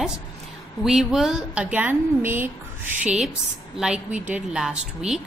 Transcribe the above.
We will again make shapes like we did last week.